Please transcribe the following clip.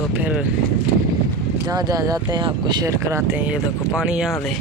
तो फिर जहाँ जहाँ जाते हैं आपको शेयर कराते हैं। ये देखो पानी यहाँ से।